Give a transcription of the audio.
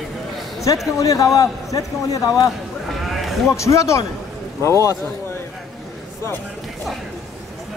Сетка уллера дӀавала, сетка уллера дӀавала. Ког шуья дони? Ма васа.